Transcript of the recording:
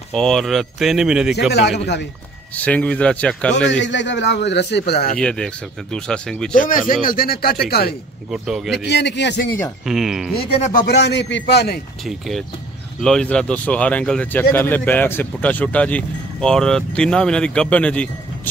और 3 महीने की गब्बन है जी। सिंग भी जरा चेक कर ले जी। रस्से पता। ये देख सकते हैं, दूसरा सिंग भी चेक कर लो। सिंग हलते ने कट काली। गुड हो गया जी। निक्कियां निक्कियां सिंगियां। ठीक है ना, बबरा नहीं, पीपा नहीं। ठीक है, लो जी, जरा दोस्तों, हर एंगल से चेक कर ले, बैक से पुट्टा छुट्टा जी। और 3 महीने की गब्बन है जी।